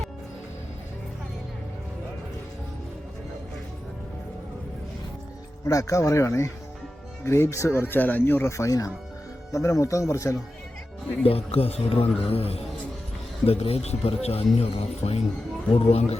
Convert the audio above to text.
ഇവിടെ അക്ക പറയുവാണേ, ഗ്രേപ്സ് പറിച്ചാൽ 500 രൂപ ഫൈനാണ്. എന്നാൽ പിന്നെ മൊത്തം പറിച്ചാലോ? இந்த அக்கா சொல்கிறாங்க, இந்த கிரேப்ஸ் பறிச்சா 500 ரூபா ஃபைன் போடுவாங்க.